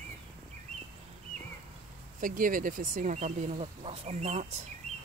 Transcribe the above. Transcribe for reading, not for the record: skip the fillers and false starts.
Forgive it if it seems like I'm being a little rough. I'm not.